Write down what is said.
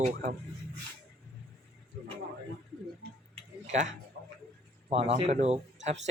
กครับ กะ หมอนรองกระดูกทับเส้น